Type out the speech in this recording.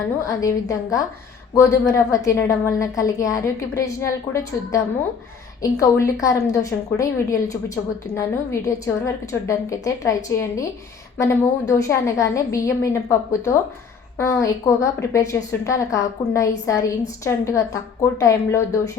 అదేవిధంగా గోధుమ రవ్వ తినడం వలన కలిగే ఆరోగ్య ప్రయోజనాలు కూడా చూద్దాము. ఇంకా ఉల్లికారం దోశ కూడా ఈ వీడియోలో చూపించబోతున్నాను. వీడియో చివరి వరకు చూడడానికి అయితే ట్రై చేయండి. మనము దోశ అనగానే బియ్యం మినపప్పుతో ఎక్కువగా ప్రిపేర్ చేస్తుంటే, అలా కాకుండా ఈసారి ఇన్స్టెంట్గా తక్కువ టైంలో దోశ.